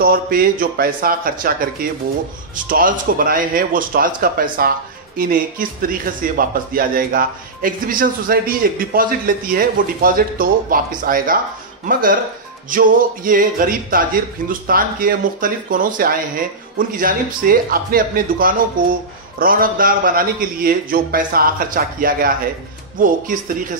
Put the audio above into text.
तौर पे जो पैसा खर्चा करके वो स्टॉल्स को बनाए हैं, वो स्टॉल्स का पैसा इन्हें किस तरीके से वापस दिया जाएगा। एग्जीबिशन सोसाइटी एक डिपॉजिट लेती है, वो डिपॉजिट तो वापस आएगा, मगर जो ये गरीब ताजिर हिंदुस्तान के मुख्तलिफ कोनों से आए हैं, उनकी जानिब से अपने अपने दुकानों को रौनकदार बनाने के लिए जो पैसा खर्चा किया गया है वो किस तरीके।